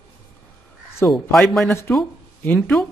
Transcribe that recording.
So 5 minus 2 into